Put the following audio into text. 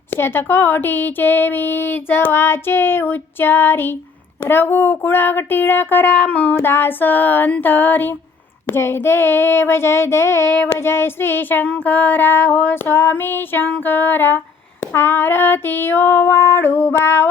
शतकोटीचे बीज वाचे उच्चारी, रघुकुळ टिळक रामदास अंतरी. जय देव जय देव जय श्री शंकरा, हो स्वामी शंकरा, आरती ओवाळू.